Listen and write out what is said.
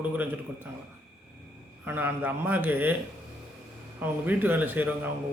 கொடுக்குறேன்னு சொல்லி கொடுத்தாங்களாம். ஆனால் அந்த அம்மாவுக்கு அவங்க வீட்டு வேலை செய்கிறவங்க அவங்க.